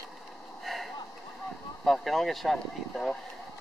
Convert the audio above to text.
Fuck, I don't get shot in the feet though.